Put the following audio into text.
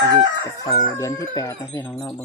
อายุจะเข้าเดือนที่ 8 นะพี่น้องเนาะ